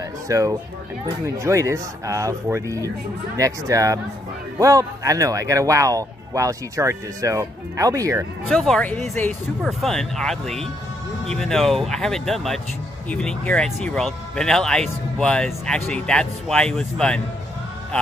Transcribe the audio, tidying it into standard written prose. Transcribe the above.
So I'm going to enjoy this for the next, well, I don't know, I got a while while she charges, so I'll be here. So far, it is a super fun, oddly, even though I haven't done much, even here at SeaWorld, Vanilla Ice was actually, that's why it was fun.